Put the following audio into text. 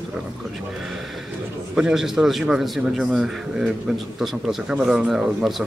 Która nam chodzi. Ponieważ jest teraz zima, więc nie będziemy, to są prace kameralne, a od marca.